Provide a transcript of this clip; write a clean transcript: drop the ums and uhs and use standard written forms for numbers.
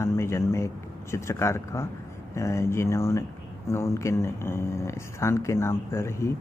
में जन्मे एक चित्रकार का, जिन्होंने उनके स्थान के नाम पर ही।